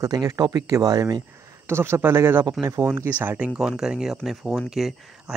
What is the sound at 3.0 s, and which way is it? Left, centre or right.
Speech, centre.